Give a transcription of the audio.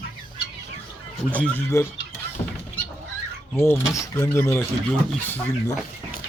Bu civcivler ne olmuş? Ben de merak ediyorum. İlk sizinle.